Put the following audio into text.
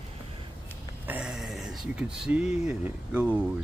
As you can see, and it goes.